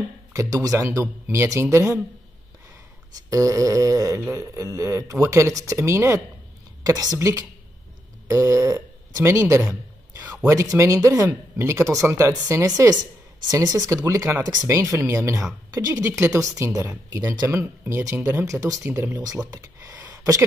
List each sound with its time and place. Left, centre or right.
0.3 s speech: right
3.3 s speech: right
6.8 s a woman's voice: right
7.2 s speech: right
13.5 s speech: right
14.0 s speech: right
15.7 s speech: right
16.0 s speech: right
17.1 s speech: right
17.5 s speech: right
18.9 s speech: right
20.1 s a sound: right